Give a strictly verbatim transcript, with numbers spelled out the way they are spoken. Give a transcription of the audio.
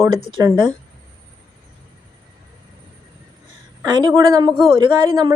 കൊടുത്തിട്ടുണ്ട്. അതിന്റെ കൂടെ നമുക്ക് ഒരു കാര്യം നമ്മൾ.